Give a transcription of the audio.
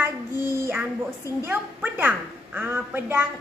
Lagi unboxing dia pedang. Pedang.